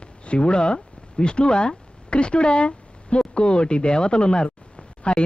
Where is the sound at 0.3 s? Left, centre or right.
Left.